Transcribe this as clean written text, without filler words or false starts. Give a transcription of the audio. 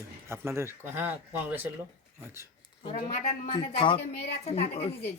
আপনাদের? হ্যাঁ, কংগ্রেসের লোক। আচ্ছা। ওরা মার্ডার মানে যাদেরকে মেরে আছে তাদেরকে নিজে।